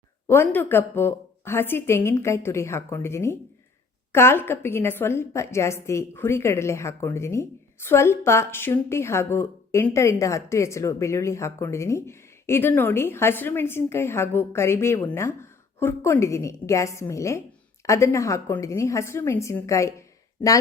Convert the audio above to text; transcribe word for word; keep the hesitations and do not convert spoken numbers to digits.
ಒಂದು ಕಪ್ಪು ಹಸಿ ತೆಂಗಿನಕಾಯಿ ತುರಿ ಹಾಕ್ಕೊಂಡಿದ್ದೀನಿ. ಕಾಲು ಕಪ್ಪಿಗಿನ ಸ್ವಲ್ಪ ಜಾಸ್ತಿ ಹುರಿಗಡಲೆ ಹಾಕ್ಕೊಂಡಿದ್ದೀನಿ. ಸ್ವಲ್ಪ ಶುಂಠಿ ಹಾಗೂ ಎಂಟರಿಂದ ಹತ್ತು ಎಸಳು ಬೆಳ್ಳುಳ್ಳಿ ಹಾಕ್ಕೊಂಡಿದ್ದೀನಿ. ಇದು ನೋಡಿ, ಹಸಿರು ಮೆಣಸಿನ್ಕಾಯಿ ಹಾಗೂ ಕರಿಬೇವನ್ನು ಹುರ್ಕೊಂಡಿದ್ದೀನಿ ಗ್ಯಾಸ್ ಮೇಲೆ, ಅದನ್ನು ಹಾಕ್ಕೊಂಡಿದ್ದೀನಿ. ಹಸಿರು ಮೆಣಸಿನ್ಕಾಯಿ. ನಾಲ್ಕು.